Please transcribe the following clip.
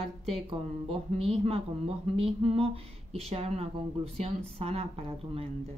Con vos misma, con vos mismo y llegar a una conclusión sana para tu mente.